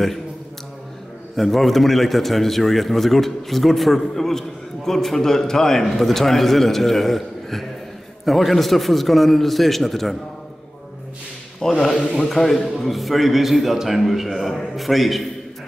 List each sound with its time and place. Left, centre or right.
1.3 s a man's voice: centre
11.8 s a man's voice: centre